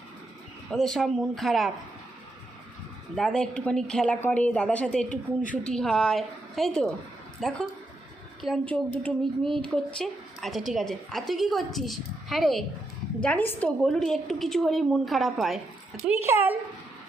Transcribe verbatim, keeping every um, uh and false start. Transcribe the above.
ওদের সব মন খারাপ। দাদা একটুখানি খেলা করে, দাদার সাথে একটু খুনসুটি হয়, তাই তো? দেখো কিরম চোখ দুটো মিটমিট করছে। আচ্ছা ঠিক আছে, আর তুই কী করছিস? হ্যাঁ রে, জানিস তো গোলুর একটু কিছু হলেই মন খারাপ হয়, তুই খেল।